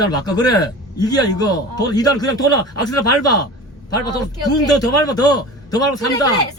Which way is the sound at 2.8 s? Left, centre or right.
Left.